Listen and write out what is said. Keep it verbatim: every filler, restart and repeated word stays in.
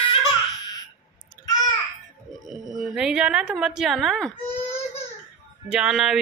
नहीं जाना तो मत जाना, जाना भी।